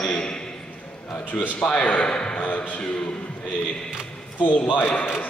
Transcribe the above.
To aspire to a full life.